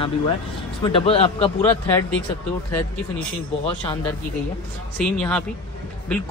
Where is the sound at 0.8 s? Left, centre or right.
Centre.